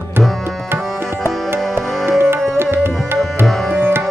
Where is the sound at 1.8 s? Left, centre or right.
Right.